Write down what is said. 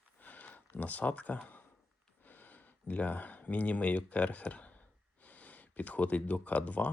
Насадка для міні-мийок Керхер. Підходить до К2.